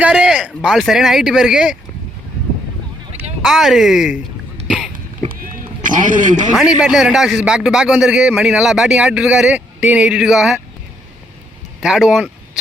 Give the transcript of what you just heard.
பால் சரியான ஹைட்டு போயிருக்கு. 6. 6 ரன்கள். மணி பேட்ல ரெண்டாவது six back to back வந்திருக்கு. மணி நல்லா பேட்டிங் ஆடிட்டு இருக்காரு TN 82க்காக. Third one.